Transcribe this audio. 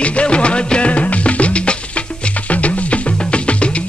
Gbé wọn jẹ.